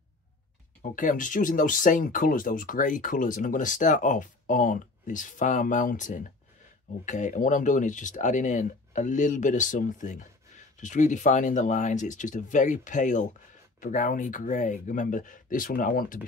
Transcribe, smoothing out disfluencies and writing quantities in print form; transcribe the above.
Okay, I'm just using those same colours, those grey colours, and I'm going to start off on this far mountain. Okay, and what I'm doing is just adding in a little bit of something, just redefining the lines. It's just a very pale browny grey. Remember, this one I want to be